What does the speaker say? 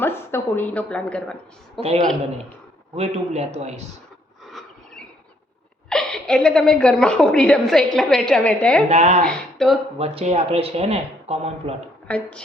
મસ્ત હોળીનો પ્લાન કરવા દઈશ. કઈ વાંધો નહીં, હું એ ટ્યુબ લેતો આવીશ. એટલે તમે ઘરમાં હોળી રમશો એકલા બેઠા બેઠા એમ? ના. તો? વચ્ચે આપણે છે ને કોમન પ્લોટ. અચ્છા.